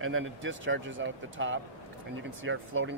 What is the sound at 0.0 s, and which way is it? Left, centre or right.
Speech, centre.